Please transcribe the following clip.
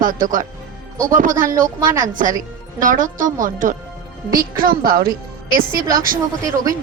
বাদ্যকর, উপপ্রধান লোকমান আনসারি, নরোত্তম মণ্ডল, Vikram Bauri, SC block সভাপতি রবীন।